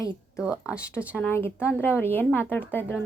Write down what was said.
ಇತ್ತು, ಅಷ್ಟು ಚೆನ್ನಾಗಿತ್ತು. ಅಂದರೆ ಅವ್ರು ಏನು ಮಾತಾಡ್ತಾಯಿದ್ರು.